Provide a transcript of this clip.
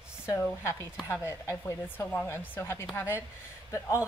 So happy to have it. I've waited so long. I'm so happy to have it. But all